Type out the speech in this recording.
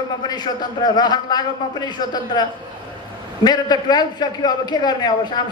म पनि स्वतन्त्र, रहर लाग्यो म पनि स्वतन्त्र। मेरो त 12 सकियो, अब के गर्ने, अब?